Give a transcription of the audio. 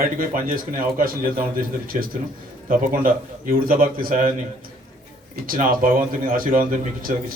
బయటకు పోయి పనిచేసుకునే అవకాశం చేద్దాం ఉద్దేశంతో చేస్తున్నాం. తప్పకుండా ఈ ఉడత భక్తి సహాయాన్ని ఇచ్చిన ఆ భగవంతుని ఆశీర్వాదంతో మీకు ఇచ్చే.